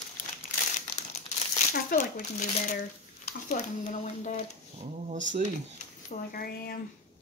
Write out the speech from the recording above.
I feel like we can do better. I feel like I'm gonna win, Dad. Well, let's see. I feel like I am.